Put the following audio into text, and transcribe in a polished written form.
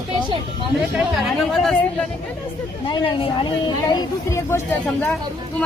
आणि कसं आहे- नाही नाही नाही आणि काही दुसरी एक गोष्ट, समजा तुम्हाला.